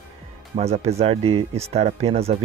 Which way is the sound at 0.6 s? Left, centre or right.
Right.